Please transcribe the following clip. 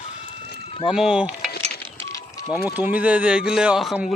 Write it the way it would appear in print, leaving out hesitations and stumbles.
মামু মামু তুমি যে এইগুলো আকামগুলো।